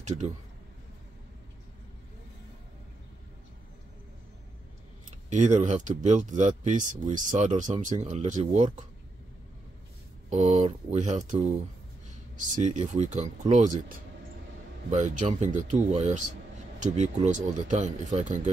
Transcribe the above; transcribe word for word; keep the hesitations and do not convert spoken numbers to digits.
To do. Either we have to build that piece with sod or something and let it work, or we have to see if we can close it by jumping the two wires to be closed all the time. If I can get